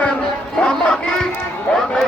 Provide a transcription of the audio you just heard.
লম্বা কিক।